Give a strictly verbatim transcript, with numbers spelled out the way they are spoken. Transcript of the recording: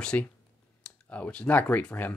Uh, which is not great for him.